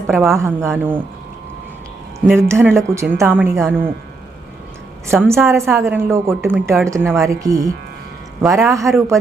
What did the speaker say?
ప్రవాహంగాను, నిర్ధనులకు చింతామణిగాను, సంసార సాగరంలో కొట్టుమిట్టాడుతున్న వారికి వరాహరూప.